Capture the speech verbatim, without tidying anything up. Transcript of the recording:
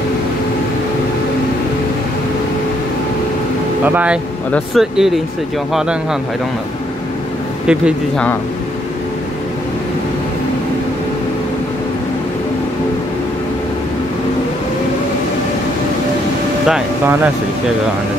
拜拜，我的四一零四九花灯看台东了，P P 机场啊。在发那水谢个。